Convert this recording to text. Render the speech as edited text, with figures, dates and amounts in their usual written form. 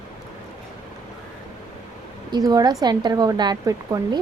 ఇది కూడా సెంటర్కి ఒక డాట్ పెట్టుకోండి.